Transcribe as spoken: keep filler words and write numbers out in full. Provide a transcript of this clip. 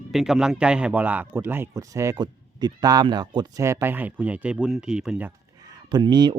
เป็นกำลังใจให้บ่ล่ะกดไลค์กดแชร์กดติดตามแล้วก็กดแชร์ไปให้ผู้ใหญ่ใจบุญที่เพิ่นอยาก เพิ่นมี